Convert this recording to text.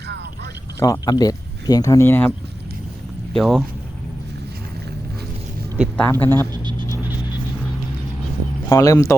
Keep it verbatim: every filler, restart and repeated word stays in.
ก็อัปเดตเพียงเท่านี้นะครับ เดี๋ยว ติดตามกันนะครับ พอเริ่มโต